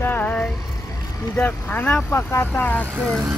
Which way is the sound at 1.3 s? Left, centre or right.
Left.